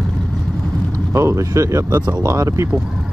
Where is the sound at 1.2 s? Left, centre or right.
Right.